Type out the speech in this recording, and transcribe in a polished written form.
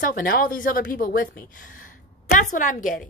And all these other people with me. That's what I'm getting.